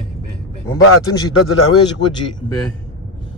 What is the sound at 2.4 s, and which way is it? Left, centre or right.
Speech, centre.